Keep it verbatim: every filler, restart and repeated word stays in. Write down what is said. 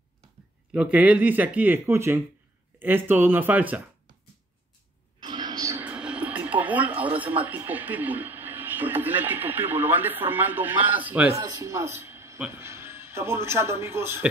Lo que él dice aquí, escuchen, es toda una falsa. Tipo bull, ahora se llama tipo pitbull, porque tiene tipo pitbull, lo van deformando más y Pues, más y más. Bueno. Estamos luchando, amigos.